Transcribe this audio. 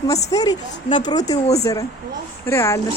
Атмосфері напроти озера. Реально.